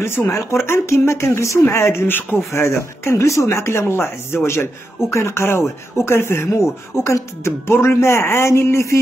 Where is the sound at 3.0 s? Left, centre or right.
Left.